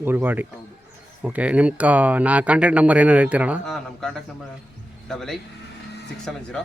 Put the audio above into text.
ಗುರುವಾಡಿ. ಹೌದು. ಓಕೆ, ನಿಮ್ಮ contact number ಏನಾರು ಹೇಳ್ತೀರಣ್ಣ? ಹಾಂ, ನಮ್ಮ ಕಾಂಟ್ಯಾಕ್ಟ್ ನಂಬರ್ 88670.